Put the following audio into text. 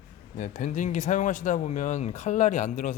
네, 밴딩기 사용하시다 보면 칼날이 안 들어서.